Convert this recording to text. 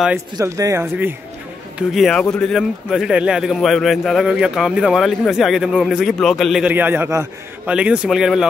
इस तो चलते हैं यहाँ से भी, क्योंकि यहाँ को थोड़ी देर हम वैसे टहलने आए थे मोबाइल में ज़्यादा, क्योंकि यहाँ काम नहीं था हमारा, लेकिन वैसे आगे थे हम लोग, हमने सोचा कि ब्लॉग कर ले करके आज यहाँ का। और लेकिन सिमल में।